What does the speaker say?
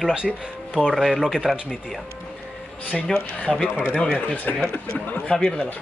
Así, por lo que transmitía. Señor Javier, porque tengo que decir señor, Javier de las